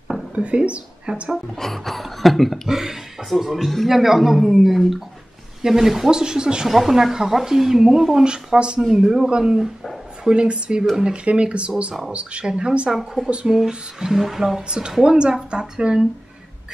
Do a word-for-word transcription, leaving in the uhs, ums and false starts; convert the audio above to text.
Buffets, herzhaft. Achso, soll ich? Hier haben wir auch noch eine, hier haben wir eine große Schüssel Scirocco Karotti, Mungbohnensprossen, Möhren, Frühlingszwiebel und eine cremige Soße ausgeschälten Hanfsamen, Kokosmus, Knoblauch, Zitronensaft, Datteln,